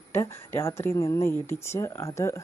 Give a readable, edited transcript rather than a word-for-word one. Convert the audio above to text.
രാത്രി നിന്ന് ഇടിച്ച് അത്.